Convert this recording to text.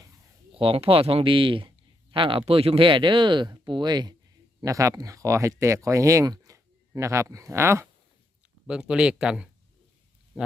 ของพ่อทองดีทางอำเภอชุมแพเด้อปู่เอ้ย นะครับ ขอให้แตกขอให้เฮง นะครับ เอา เบิ่งตัวเลขกัน